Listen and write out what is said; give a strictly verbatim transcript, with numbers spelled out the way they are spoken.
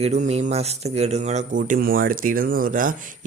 ഗഡു, മെയ് മാസത്തെ ഗഡുവും കൂടെ കൂട്ടി മൂവായിരത്തി ഇരുന്നൂറ് രൂപ.